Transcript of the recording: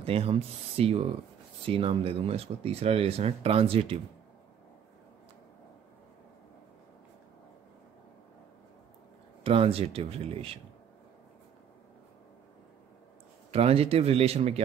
हैं हम सी नाम दे दूंगा इसको। तीसरा रिलेशन है transitive relation. Transitive relation में क्या